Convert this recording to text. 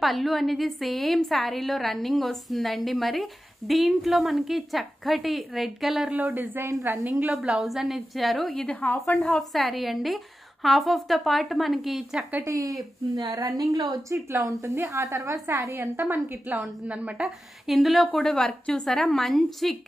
పళ్ళు అనేది సేమ్ శారీలో రన్నింగ్ వస్తుందండి. మరి దీంట్లో మనకి చక్కటి రెడ్ కలర్లో డిజైన్ రన్నింగ్లో బ్లౌజ్ అనేది ఇచ్చారు. ఇది half and half sari అండి. Half of the part మనకి చక్కటి రన్నింగ్లో వచ్చి ఇట్లా ఉంటుంది. ఆ తర్వాత శారీ అంతా మనకి ఇట్లా ఉంటుంది అనమాట. ఇందులో కూడా వర్క్ చూసారా, మంచి.